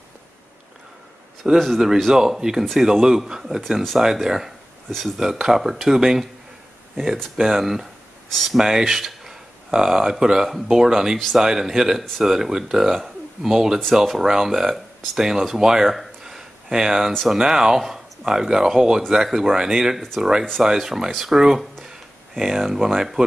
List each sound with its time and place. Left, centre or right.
1.5 s a man's voice: centre
2.0 s speech: centre
5.2 s speech: centre
7.3 s speech: centre
8.3 s speech: centre
8.5 s speech: centre